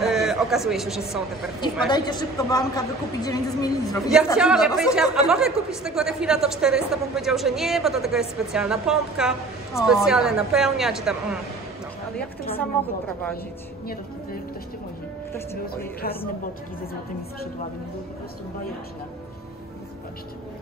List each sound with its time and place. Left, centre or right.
0.0 s a man's voice: centre
1.9 s a woman's voice: centre
4.4 s speech: centre
12.5 s a woman's voice: centre
15.6 s speech: left